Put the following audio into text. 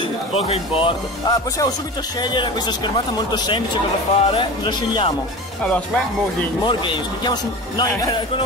Poco importa. Ah, possiamo subito scegliere questa schermata molto semplice, cosa fare. Cosa scegliamo? Allora, secondo me More Games. More Games, clicchiamo su. No, quello.